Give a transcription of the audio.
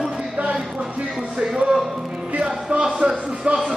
Profundidade contigo, Senhor, que os nossos